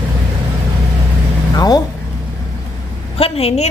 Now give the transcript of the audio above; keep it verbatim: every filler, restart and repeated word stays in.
เอา เพิ่นให้เน้น